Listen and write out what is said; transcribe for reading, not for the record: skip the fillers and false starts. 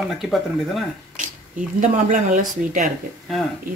நக்கி பார்த்த வேண்டியதுதானே? இந்த மாம்பழம் நல்லா ஸ்வீட்டாக இருக்குது.